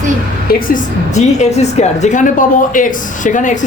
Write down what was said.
X G x square, যেখানে পাবো x সেখানে এক্স।